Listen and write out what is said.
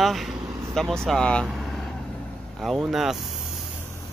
Estamos a unas